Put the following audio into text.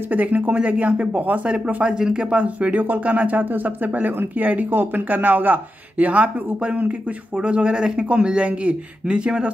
पे देखने को मिल जाएगी। यहाँ पे बहुत सारे प्रोफाइल जिनके पास वीडियो कॉल करना चाहते हो सबसे पहले उनकी आईडी को ओपन करना होगा। यहाँ पे ऊपर में उनकी कुछ फोटोज वगैरह देखने को मिल जाएंगी। नीचे में।